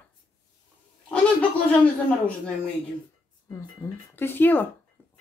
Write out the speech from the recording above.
А у нас баклажаны замороженные мы едим. Угу. Ты съела?